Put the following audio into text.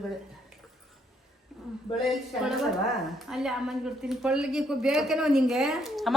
ಬಳೆ. ಅಲ್ಲಿ ಅಮ್ಮನಿಗೆ ಇಡ್ತೀನಿ. ಕೊಳ್ಳಿಗೆ ಬೇಕೇನೋ ನಿಂಗೆ. ಅಮ್ಮ.